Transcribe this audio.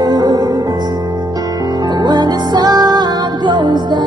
When the sun goes down.